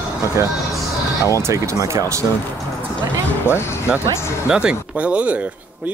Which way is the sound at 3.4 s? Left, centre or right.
Left.